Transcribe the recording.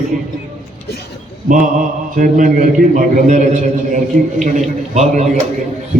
మా చైర్మన్ గారికి, మా గ్రంథాలయ చైర్మన్ గారికి, అట్లనే బాలరెడ్డి గారికి.